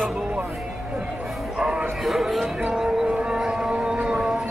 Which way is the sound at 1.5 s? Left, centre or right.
Centre.